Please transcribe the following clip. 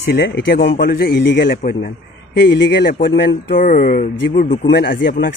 এতিয়া গম পালোঁ যে ইলিগেল এপইণ্টমেণ্ট। সেই ইলিগেল এপইণ্টমেণ্টৰ যিবোৰ ডকুমেণ্ট আজি আপোনাক।